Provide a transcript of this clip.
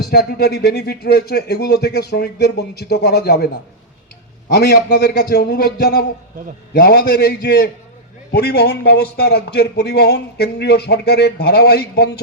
Statutory benefit রয়েছে, এগুলো থেকে শ্রমিকদের বঞ্চিত করা যাবে না। আমি আপনাদের কাছে অনুরোধ জানাবো যে আমাদের এই যে পরিবহন ব্যবস্থা, রাজ্যের পরিবহন কেন্দ্রীয় সরকারের ধারাবাহিক।